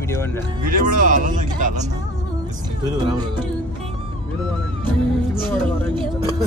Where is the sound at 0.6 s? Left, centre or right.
Right.